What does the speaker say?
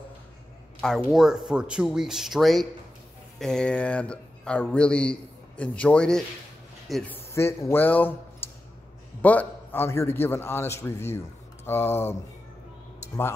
I wore it for 2 weeks straight and I really enjoyed it. It fit well, but I'm here to give an honest review. My